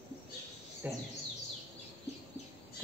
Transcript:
10.